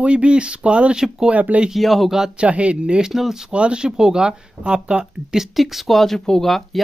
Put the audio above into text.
कोई भी स्कॉलरशिप को अप्लाई किया होगा, चाहे नेशनल स्कॉलरशिप होगा, आपका डिस्ट्रिक्ट स्कॉलरशिप होगा या।